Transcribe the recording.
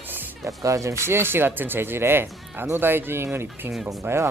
약간 좀 CNC 같은 재질의 아노다이징을 입힌 건가요?